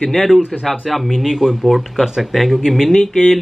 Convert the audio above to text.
कि नए रूल्स के हिसाब से आप मिनी को इंपोर्ट कर सकते हैं, क्योंकि मिनी के